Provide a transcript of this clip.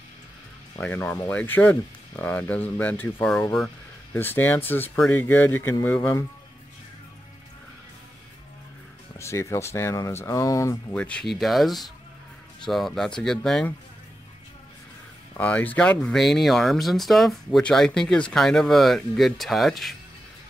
Like a normal leg should. Doesn't bend too far over. His stance is pretty good. You can move him. Let's see if he'll stand on his own, which he does. So that's a good thing. He's got veiny arms and stuff, which I think is kind of a good touch.